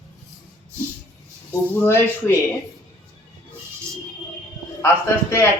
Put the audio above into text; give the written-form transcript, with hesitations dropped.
উবুর হয়ে শুয়ে আস্তে আস্তে।